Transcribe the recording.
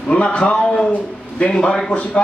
नखाऊ दिनभरिको शिकार।